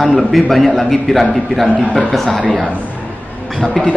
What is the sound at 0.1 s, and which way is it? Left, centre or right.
A man's voice, centre.